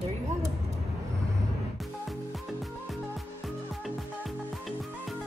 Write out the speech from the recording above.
There you have it.